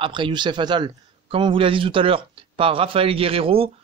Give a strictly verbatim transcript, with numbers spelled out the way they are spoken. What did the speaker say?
Après Youcef Atal, comme on vous l'a dit tout à l'heure, par Raphaël Guerreiro.